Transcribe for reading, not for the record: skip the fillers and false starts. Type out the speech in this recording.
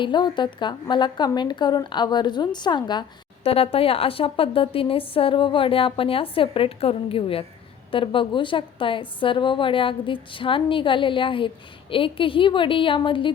होतात का मला कमेंट करून आवर्जून सांगा. तर आता या अशा पद्धतीने सर्व वड्या आपण या सेपरेट करून घेऊयात. तर बघू शकताय, सर्व वड्या अगदी छान निघालेल्या आहेत. एकही वडी यामधली.